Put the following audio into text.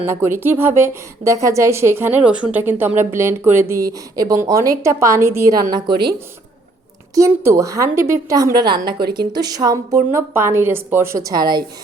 করি কিভাবে? দেখা যায় সেইখানে রসুনটা কিন্তু আমরা ব্লেন্ড করে দিই এবং অনেকটা পানি দিয়ে রান্না করি, কিন্তু হান্ডি বিফটা আমরা রান্না করি কিন্তু সম্পূর্ণ পানির স্পর্শ ছাড়াই।